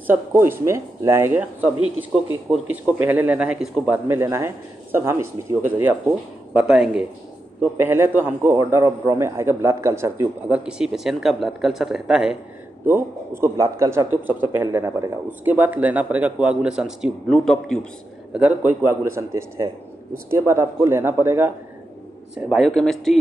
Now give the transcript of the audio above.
सबको इसमें लाएंगे। सभी किसको किसको पहले लेना है, किसको बाद में लेना है, सब हम इस वीडियो के जरिए आपको बताएंगे। तो पहले तो हमको order of draw में आएगा blood culture tube. अगर किसी पेशेंट का ब्लड कल्चर रहता है तो उसको blood culture tube सबसे पहले लेना पड़ेगा। उसके बाद लेना पड़ेगा coagulation tube, blue top tubes, अगर कोई कोआगुलेशन टेस्ट है। उसके बाद आपको लेना पड़ेगा बायोकेमिस्ट्री।